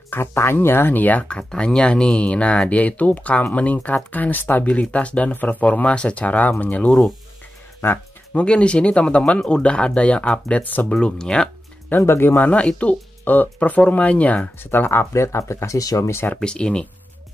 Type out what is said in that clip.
Katanya nih ya, katanya nih. Nah, dia itu meningkatkan stabilitas dan performa secara menyeluruh. Nah, mungkin di sini teman-teman udah ada yang update sebelumnya dan bagaimana itu performanya setelah update aplikasi Xiaomi Service ini.